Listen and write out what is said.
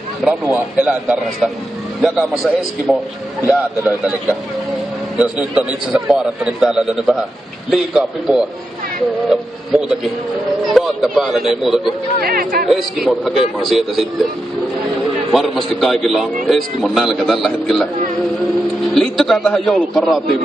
Ranua eläintarhasta jakamassa Eskimo-jäätelöitä, eli jos nyt on itsensä paarattanut täällä lyönyt vähän liikaa pipoa ja muutakin vaatta päälle, niin ei muuta kuin Eskimot hakemaan sieltä sitten. Varmasti kaikilla on Eskimon nälkä tällä hetkellä. Liittykää tähän jouluparaatiin.